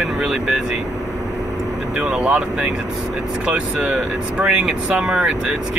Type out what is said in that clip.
Been really busy. Been doing a lot of things. It's close to, it's spring, it's summer, it's